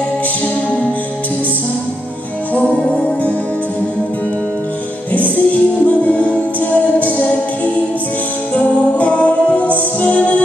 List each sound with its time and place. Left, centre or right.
2.8 s music: left
5.1 s music: left